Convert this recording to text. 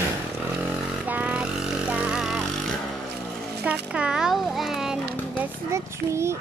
That's the cacao and that's the tree.